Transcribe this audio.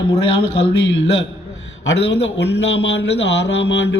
முறையான கல்வி இல்லை. அடுத்து வந்து 1ஆம் ஆண்டுலேருந்து 6ஆம் ஆண்டு.